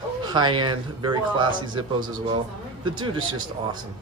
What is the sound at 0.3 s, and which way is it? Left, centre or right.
A man's voice, centre.